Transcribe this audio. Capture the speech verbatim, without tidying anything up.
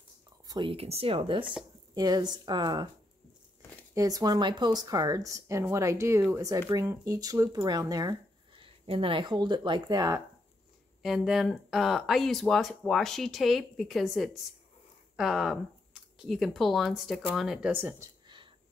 Hopefully you can see all this, is, uh, it's one of my postcards. And what I do is I bring each loop around there, and then I hold it like that. And then uh, I use washi tape because it's, um, you can pull on, stick on. It doesn't.